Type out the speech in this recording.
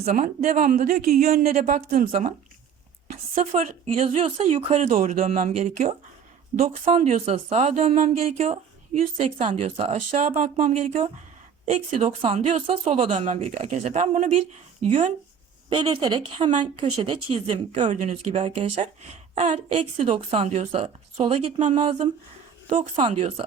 Zaman devamında diyor ki yönlere baktığım zaman 0 yazıyorsa yukarı doğru dönmem gerekiyor. 90 diyorsa sağa dönmem gerekiyor. 180 diyorsa aşağı bakmam gerekiyor. Eksi 90 diyorsa sola dönmem gerekiyor arkadaşlar. Ben bunu bir yön belirterek hemen köşede çizdim. Gördüğünüz gibi arkadaşlar. Eğer eksi 90 diyorsa sola gitmem lazım. 90 diyorsa